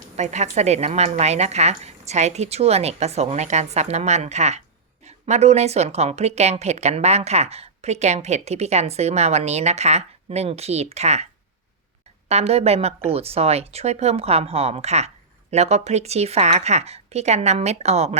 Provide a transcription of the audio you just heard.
ไปพักสะเด็ดน้ำมันไว้นะคะ ใช้ทิชชู่อเนกประสงค์ในการซับน้ำมันค่ะ มาดูในส่วนของพริกแกงเผ็ดกันบ้างค่ะ พริกแกงเผ็ดที่พี่กันซื้อมาวันนี้นะคะ 1 ขีดค่ะ ตามด้วยใบมะกรูดซอยช่วยเพิ่มความหอมค่ะ แล้วก็พริกชี้ฟ้าค่ะ พี่กันนำเม็ดออก